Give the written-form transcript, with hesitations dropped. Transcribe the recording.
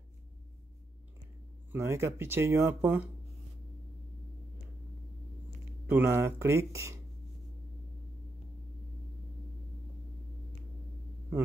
Tunaweka picha hiyo hapo, tuna click.